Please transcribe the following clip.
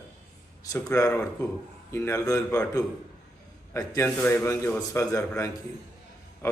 శుక్రవారం వరకు ఈ నెల రోజుల పాటు అత్యంత వైభవంగా ఉత్సవాలు జరపడానికి.